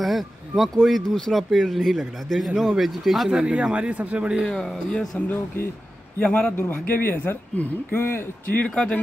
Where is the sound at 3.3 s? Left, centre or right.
Centre.